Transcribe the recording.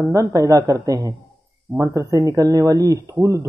स्पंदन पैदा करते हैं। मंत्र से निकलने वाली स्थूल।